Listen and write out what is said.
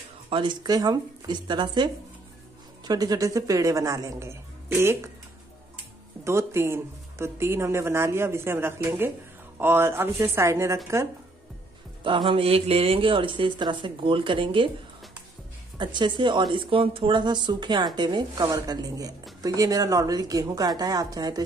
और इसके हम इस तरह से छोटे छोटे से पेड़े बना लेंगे। 1 2 3, तो 3 हमने बना लिया। अब इसे हम रख लेंगे और अब इसे साइड में रखकर तो अब हम एक ले लेंगे और इसे इस तरह से गोल करेंगे अच्छे से और इसको हम थोड़ा सा सूखे आटे में कवर कर लेंगे। तो ये मेरा नॉर्मली गेहूं का आटा है, आप चाहे तो।